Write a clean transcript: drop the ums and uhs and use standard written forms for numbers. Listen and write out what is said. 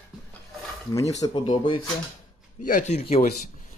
Мені все подобається. Я тільки ось.